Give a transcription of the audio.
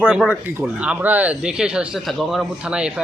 আপনারা কি করলেন? আমরা দেখে সাথে সাথে গঙ্গারামপুর থানায়।